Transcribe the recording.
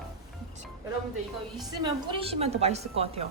여러분들 이거 있으면 뿌리시면 더 맛있을 것 같아요.